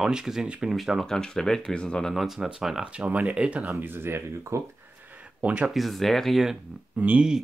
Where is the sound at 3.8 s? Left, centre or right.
Right.